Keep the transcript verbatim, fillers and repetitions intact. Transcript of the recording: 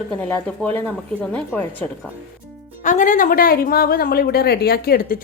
എടുക്കുന്നില്ല, അതുപോലെ നമുക്കിതൊന്ന് കുഴച്ചെടുക്കാം. അങ്ങനെ നമ്മുടെ അരിമാവ് നമ്മളിവിടെ റെഡിയാക്കി എടുത്തിട്ടുണ്ട്.